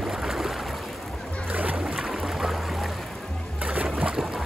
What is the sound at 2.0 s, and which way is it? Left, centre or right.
Music, centre.